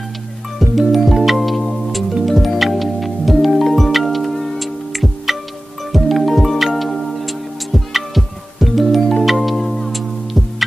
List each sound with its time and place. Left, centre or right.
0.6 s music: centre